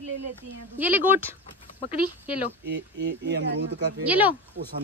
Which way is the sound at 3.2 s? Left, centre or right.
Right.